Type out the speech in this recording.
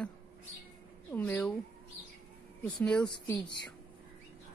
Os meus vídeos.